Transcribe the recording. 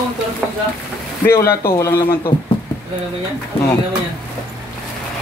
Hindi, wala to. Walang laman to. Wala naman yan? Ano naman yan?